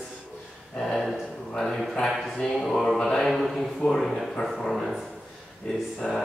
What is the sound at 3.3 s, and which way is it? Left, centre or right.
Speech, centre.